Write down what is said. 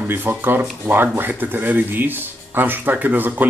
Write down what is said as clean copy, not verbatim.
بيفكر وعاجبه حتة ال LEDs. أنا مش متأكد إذا كل.